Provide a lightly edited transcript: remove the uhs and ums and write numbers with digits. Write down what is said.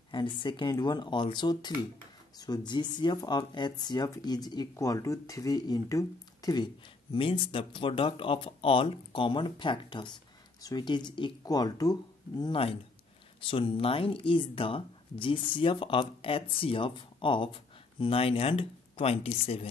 and second one also 3. So GCF of HCF is equal to 3 into 3, means the product of all common factors. So it is equal to 9. So 9 is the GCF of HCF of 9 and 27.